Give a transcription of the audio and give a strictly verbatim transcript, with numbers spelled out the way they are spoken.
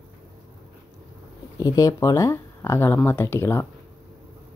இதே போல் அகலமாக தட்டிக்கலாம்.